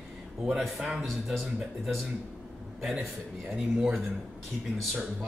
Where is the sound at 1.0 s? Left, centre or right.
Centre.